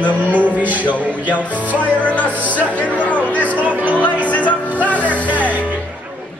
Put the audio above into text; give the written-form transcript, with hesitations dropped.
The movie show yelled fire in the second row. This whole place is a powder keg.